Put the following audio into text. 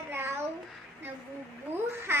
Araw nabubuhay.